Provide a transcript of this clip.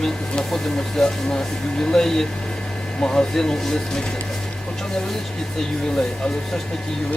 Ми знаходимося на ювілеї магазину Лис Микита. Хоча невеличкий це ювілей, але все ж таки ювілей.